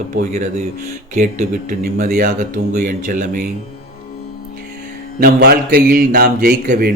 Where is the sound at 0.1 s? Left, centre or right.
Right.